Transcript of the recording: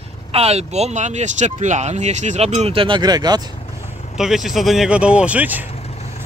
Albo mam jeszcze plan, jeśli zrobiłbym ten agregat, to wiecie, co do niego dołożyć?